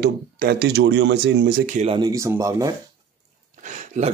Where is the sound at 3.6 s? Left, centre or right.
Right.